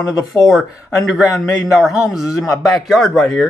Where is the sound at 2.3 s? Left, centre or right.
Left.